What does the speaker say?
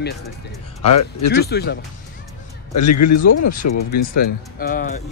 Местности. А это Чувствуешь запах? Легализовано все в Афганистане?